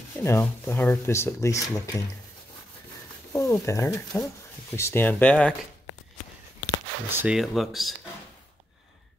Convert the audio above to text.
You know, the harp is at least looking a little better, huh? If we stand back, you'll see it looks